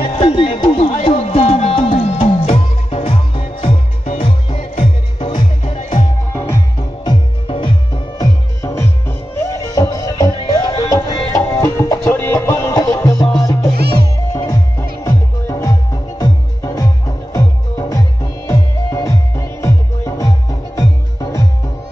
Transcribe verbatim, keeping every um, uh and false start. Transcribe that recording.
तने घुमायो कारा। छोरी बंदूक मार।